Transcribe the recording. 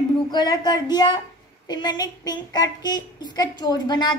Blue colour कर दिया। फिर मैंने पिंक काट के इसका चोंच बना।